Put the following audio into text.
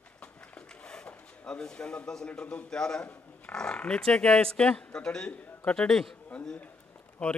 अब इसके अंदर 10 लीटर दूध तैयार है। नीचे क्या है इसके? कटड़ी। कटड़ी। हाँ जी। और।